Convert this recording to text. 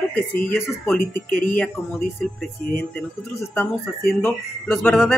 Que sí, y eso es politiquería, como dice el presidente. Nosotros estamos haciendo los verdaderos.